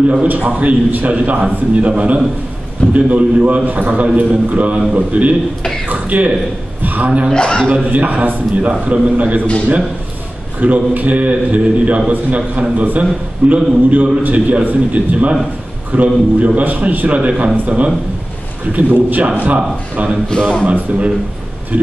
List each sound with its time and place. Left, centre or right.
0.3 s a man's voice: right
6.8 s a sound: right
7.3 s a man's voice: centre
7.7 s a man's voice: right
10.6 s a man's voice: right